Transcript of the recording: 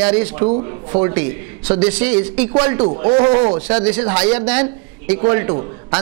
is 240. So this is equal to, oh sir, this is higher than equal to.